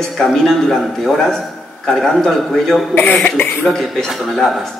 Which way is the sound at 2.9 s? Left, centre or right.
Left.